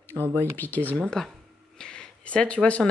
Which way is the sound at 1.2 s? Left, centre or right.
Centre.